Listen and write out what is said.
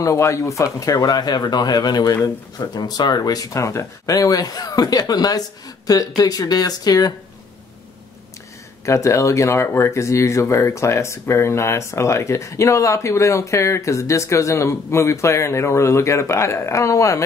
Know why you would fucking care what I have or don't have anyway. Then fucking sorry to waste your time with that. But anyway, we have a nice picture disc here. Got the elegant artwork as usual, very classic, very nice. I like it. You know, a lot of people, they don't care because the disc goes in the movie player and they don't really look at it. But I don't know why.